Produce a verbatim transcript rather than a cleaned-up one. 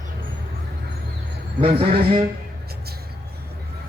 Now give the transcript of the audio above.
बनसोडेजी.